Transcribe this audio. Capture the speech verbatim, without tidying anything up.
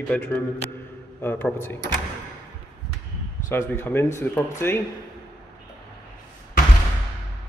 Bedroom uh, property. So as we come into the property,